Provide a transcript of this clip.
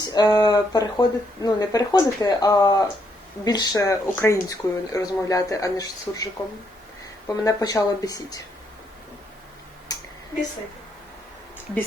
Переходити, ну не переходити, а більше українською розмовляти, аніж суржиком. Бо мене почало бісіть. Бісити.